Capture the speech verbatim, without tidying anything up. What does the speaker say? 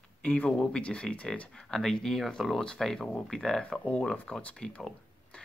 Evil will be defeated, and the year of the Lord's favour will be there for all of God's people.